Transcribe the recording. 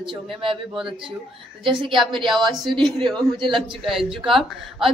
अच्छे होंगे, मैं भी बहुत अच्छी हूँ। तो जैसे कि आप मेरी आवाज़ सुन ही रहे हो, मुझे लग चुका है जुकाम और।